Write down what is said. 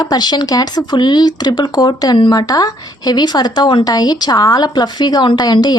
Persian cats full triple coat అన్నమాట. Heavy ఫర్తో ఉంటాయి, చాలా ప్లఫీగా ఉంటాయండి.